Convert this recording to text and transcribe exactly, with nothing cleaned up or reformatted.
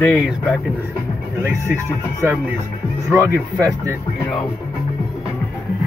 Days back in the, in the late sixties and seventies, drug infested, you know.